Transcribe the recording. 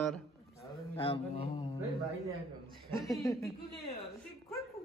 आम्मो।